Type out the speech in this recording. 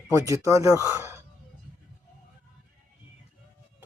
По деталях.